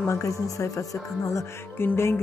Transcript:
Magazin Sayfası kanalı günden.